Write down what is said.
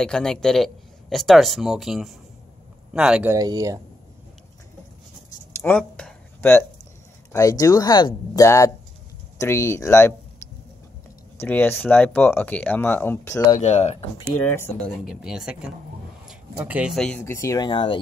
I connected it, it starts smoking. Not a good idea. Up, but I do have that 3S LiPo. Okay, I'm gonna unplug the computer so it doesn't give me a second. Okay, so you can see right now that